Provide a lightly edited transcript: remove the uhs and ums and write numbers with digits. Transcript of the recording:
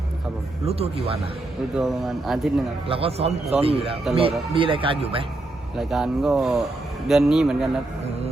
ครับผม รู้ตัวกี่วันอ่ะ รู้ตัวประมาณอาทิตย์หนึ่งครับ เราก็ซ้อมปกติอยู่แล้ว ซ้อมอยู่ตลอดครับ มีรายการอยู่ไหม รายการก็เดือนนี้เหมือนกันครับ